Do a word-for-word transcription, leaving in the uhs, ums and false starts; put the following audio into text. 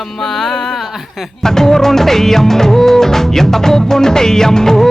అమ్మా. కూరుంటయ్యమ్ము, ఎంత పువ్వుంటయ్యమ్ము.